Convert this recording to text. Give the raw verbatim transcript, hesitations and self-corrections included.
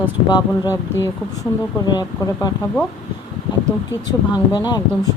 Just bubble wrap দিয়ে খুব সুন্দর করে র্যাপ করে পাঠাবো, একদম কিচ্ছু ভাঙবে না, একদম।